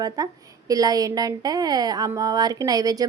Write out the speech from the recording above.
తర్వాత ఇలా ఏంటంటే అమ్మవారికి నైవేద్యం.